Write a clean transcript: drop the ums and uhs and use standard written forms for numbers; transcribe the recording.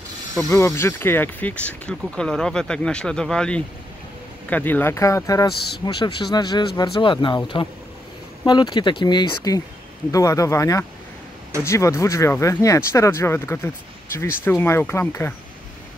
Bo było brzydkie jak fix, kilkukolorowe, tak naśladowali Cadillaca, a teraz muszę przyznać, że jest bardzo ładne auto. Malutki taki miejski, do ładowania. O dziwo dwudrzwiowy, nie, czterodrzwiowy, tylko te drzwi z tyłu mają klamkę.